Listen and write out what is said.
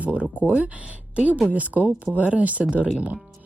Рукою, ти обов'язково повернешся до Риму.